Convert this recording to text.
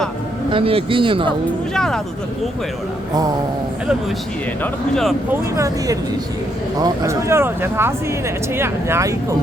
အန်ဒီကင်းနေတာကို ထူးကြတာဆိုသူကကိုးကွယ်တော့တာ ဩ အဲ့လိုမျိုးရှိတယ်နောက်တစ်ခုကျတော့ဘုန်းကြီးမှန်းသိတဲ့လူတွေရှိတယ် ဟော အချို့ကျတော့ရထားစီးနဲ့အချိန်ကအများကြီးကုန်။